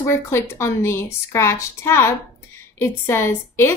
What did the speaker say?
We're clicked on the Scratch tab. It says if